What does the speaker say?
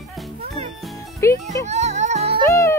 Peek.